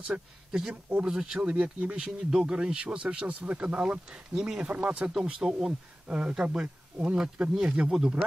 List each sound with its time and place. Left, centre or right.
0.0 s speech: centre
5.1 s speech: centre
5.7 s speech: right